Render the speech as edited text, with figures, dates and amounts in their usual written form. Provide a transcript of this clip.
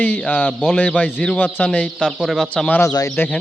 বলে ভাই জিরো বাচ্চা নেই, তারপরে বাচ্চা মারা যায়। দেখেন।